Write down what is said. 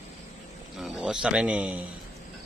Besar ini.